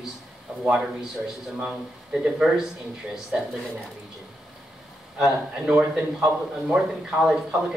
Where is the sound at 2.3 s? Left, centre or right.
Centre.